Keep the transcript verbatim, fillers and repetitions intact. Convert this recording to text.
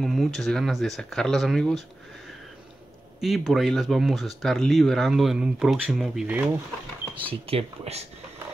Muchas ganas de sacarlas, amigos. Y por ahí las vamos a estar liberando en un próximo video. Así que pues.